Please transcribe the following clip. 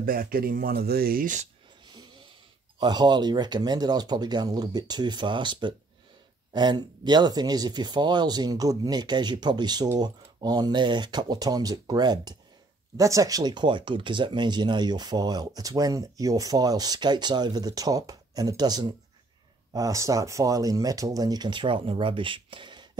About getting one of these, I highly recommend it. I was probably going a little bit too fast, but and the other thing is, if your file's in good nick, as you probably saw on there a couple of times it grabbed, that's actually quite good because that means you know your file. It's when your file skates over the top and it doesn't start filing metal, then you can throw it in the rubbish.